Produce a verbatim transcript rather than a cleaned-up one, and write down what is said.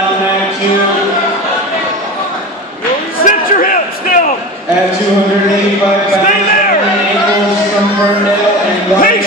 Mat two. Sit your hips down. At two hundred eighty-five pounds, Stay there. Ankles from Ferndale and Patience.